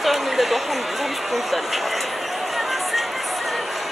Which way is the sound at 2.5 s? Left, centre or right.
Centre.